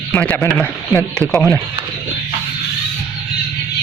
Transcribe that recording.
มาจับให้หน่อยมาถือกล้องให้หน่อย